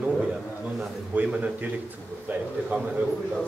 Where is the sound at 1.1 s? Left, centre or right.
Right.